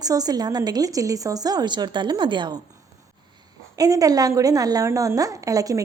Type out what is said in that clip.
Sauce ഇല്ലാന്നുണ്ടെങ്കിൽ chilli sauce ഒഴിച്ചു കൊടുത്താലും മതിയാവും. എന്നിട്ടെല്ലാം കൂടി നല്ലവണ്ണം ഒന്ന് ഇളക്കി.